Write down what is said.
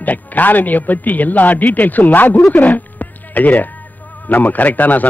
இந்த காலனியை பத்தி எல்லா டீடைல்ஸும் நான் கொடுக்குறேன். ஐயரே, நம்ம கரெக்டான.